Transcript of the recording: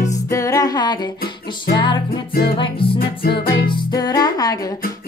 Der Hagel, schau doch nicht so weiß, nicht so weiß, der Hagel.